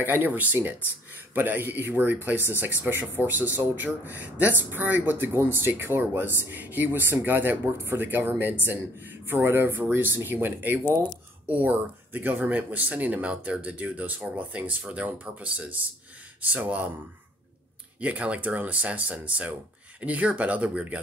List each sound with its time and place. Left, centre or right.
0.0 s speech: right
18.0 s speech: right